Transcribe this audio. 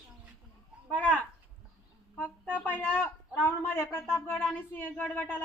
बघा, फक्त पहिल्या राऊंड मध्ये प्रतापगड आणि सिंहगड गटाला.